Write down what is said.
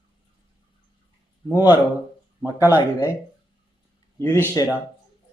ಮೂವರು ಮಕ್ಕಳಾಗಿವೆ. ಯುಧಿಷ್ಠಿರ.